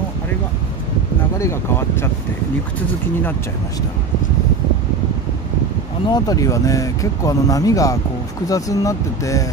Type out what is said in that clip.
あれが流れが変わっちゃって陸続きになっちゃいました。あの辺りはね、結構波がこう複雑になってて。